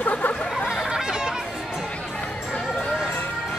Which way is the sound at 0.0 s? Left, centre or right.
Left.